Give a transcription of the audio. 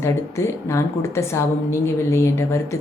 தடுத்து நான் கொடுத்த சாபம் நீங்கவில்லை என்ற வருத்தத்தில்.